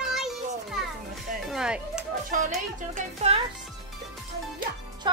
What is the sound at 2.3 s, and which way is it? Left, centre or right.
Speech, right.